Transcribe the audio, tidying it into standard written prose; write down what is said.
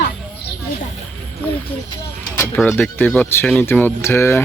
আপনারা দেখতেই পাচ্ছেন ইতিমধ্যে।